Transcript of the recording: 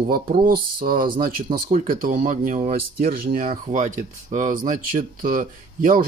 Вопрос, значит, насколько этого магниевого стержня хватит. Значит, я уже